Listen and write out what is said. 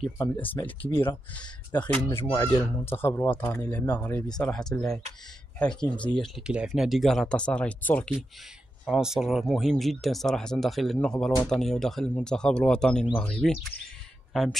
كيبقى من الأسماء الكبيرة داخل المجموعة ديال المنتخب الوطني المغربي. صراحة اللاعب حكيم زياش اللي كيلعب في نادي غالاتا سراي التركي، عنصر مهم جدا صراحة داخل النخبة الوطنية وداخل المنتخب الوطني المغربي.